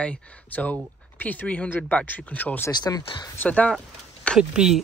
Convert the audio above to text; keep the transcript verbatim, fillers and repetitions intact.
So P three hundred battery control system. So that could be